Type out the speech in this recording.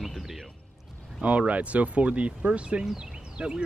With the video. Alright, so for the first thing that we